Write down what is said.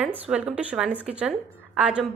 Friends, welcome to Shivani's kitchen. आज हम